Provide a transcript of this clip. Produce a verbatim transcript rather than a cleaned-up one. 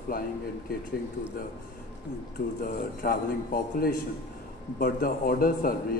Flying and catering to the to the traveling population, but the orders are real.